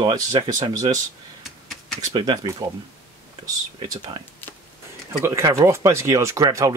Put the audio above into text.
Lights exactly the same as this. Expect that to be a problem because it's a pain. I've got the cover off. Basically, I just grabbed hold